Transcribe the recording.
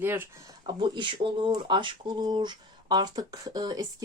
Bu iş olur, aşk olur, artık eski.